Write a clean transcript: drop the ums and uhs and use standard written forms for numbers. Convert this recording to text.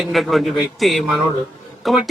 చెందినటువంటి వ్యక్తి మనోడు. కాబట్టి.